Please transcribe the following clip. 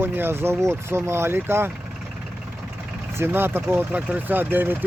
Японія, завод Соналіка. Ціна такого тракторця 9.